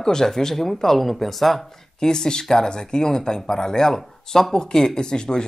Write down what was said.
Eu já vi muito aluno pensar que esses caras aqui iam estar em paralelo só porque esses dois